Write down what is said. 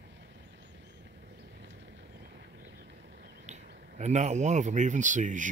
And not one of them even sees you.